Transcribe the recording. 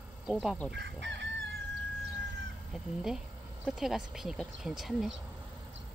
뽑아버릴 거야 했는데 끝에 가서 피니까 또 괜찮네.